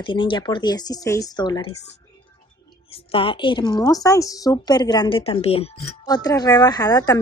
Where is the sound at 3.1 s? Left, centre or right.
Centre.